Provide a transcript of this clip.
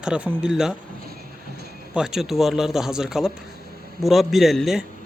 Tarafın villa bahçe duvarları da hazır kalıp. Bura 1.50.